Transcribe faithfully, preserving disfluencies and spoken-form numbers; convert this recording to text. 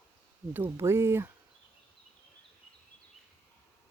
Дуби.